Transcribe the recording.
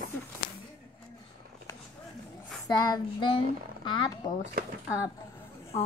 Seven apples up.